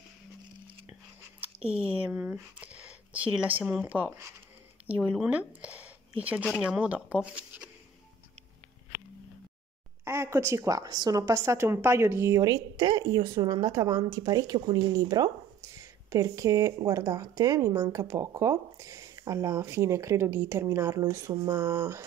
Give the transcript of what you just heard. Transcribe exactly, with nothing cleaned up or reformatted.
E mm, ci rilassiamo un po' io e Luna e ci aggiorniamo dopo. Eccoci qua, sono passate un paio di orette, io sono andata avanti parecchio con il libro perché, guardate, mi manca poco, alla fine credo di terminarlo, insomma.